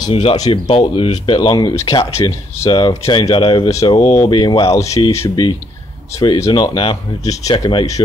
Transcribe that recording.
There was actually a bolt that was a bit long that was catching, so I've changed that over. So all being well, she should be sweet as a nut now. Just check and make sure.